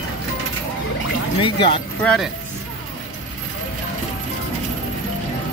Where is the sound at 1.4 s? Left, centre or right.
Left.